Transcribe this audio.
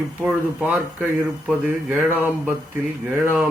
இப்பொழுது பார்க்க இருப்பது ஏழாம் பத்தில் ஏழாம்.